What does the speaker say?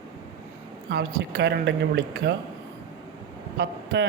ആവശ്യക്കാരുണ്ടെങ്കിൽ വിളിക്കുക. 10.